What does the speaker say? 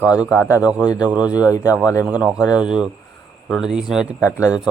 కాదు. కాకపోతే అదొక రోజు ఇదొక రోజు అయితే అవ్వాలేమో కానీ ఒక రోజు రెండు తీసినవి అయితే పెట్టలేదు.